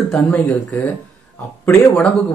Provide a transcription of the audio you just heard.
தன்மைகளுக்கு அப்படியே உடம்புக்கு.